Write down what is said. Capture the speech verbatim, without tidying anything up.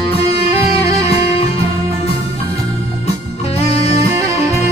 (no speech)